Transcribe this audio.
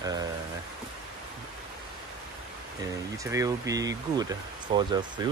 It will be good for the future.